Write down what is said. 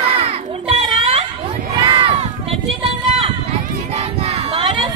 ఉంటారా? ఖచ్చితంగా.